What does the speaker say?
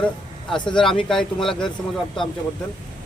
असं जर आम्ही काय तुम्हाला गैरसमज वाटतो आमच्याबद्दल.